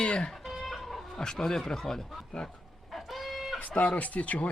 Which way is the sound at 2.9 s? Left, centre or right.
Centre.